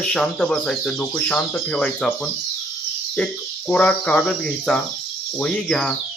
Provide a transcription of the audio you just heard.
शांत बसायचं, डोकं शांत ठेवायचं. आपण एक कोरा कागद घ्यायचा, वही घ्या.